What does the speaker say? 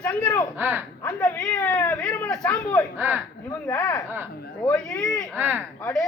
சங்கரும் அந்த வீரமலை சாம்புவை இவங்க போய் அடே.